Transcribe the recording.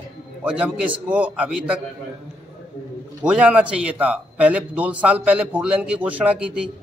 और जबकि इसको अभी तक हो जाना चाहिए था। पहले 2 साल पहले 4 लेन की घोषणा की थी।